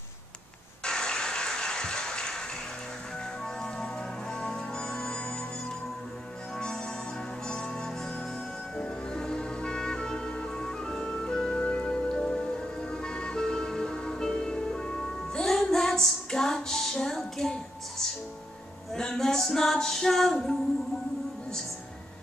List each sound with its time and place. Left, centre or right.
0.8 s a sound: centre
3.4 s music: centre
7.4 s music: centre
15.4 s female singing: centre